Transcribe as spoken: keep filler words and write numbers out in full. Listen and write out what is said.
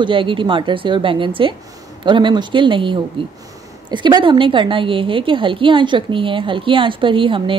हो जाएगी टमाटर से और बैंगन से और हमें मुश्किल नहीं होगी। इसके बाद हमने करना ये है कि हल्की आंच रखनी है। हल्की आंच पर ही हमने।